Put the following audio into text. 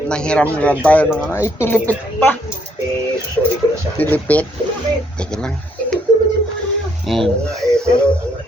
Nanghiram na lang tayo ng ano. Ay, pilipit pa. Eh, sorry ko na sa Pilipit. Teka lang. Ayan. Nga eh, pero ano,